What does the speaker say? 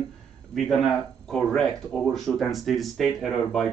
We're gonna correct overshoot and steady state error by